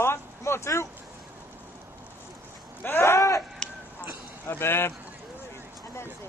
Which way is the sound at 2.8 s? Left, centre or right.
Left.